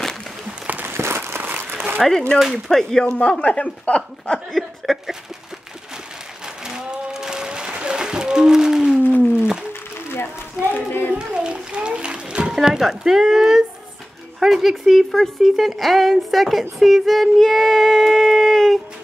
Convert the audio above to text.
I didn't know you put Yo Mama and Papa on your turn. Oh, so cool. Yep, sure did. And I got this Hart of Dixie first season and second season. Yay!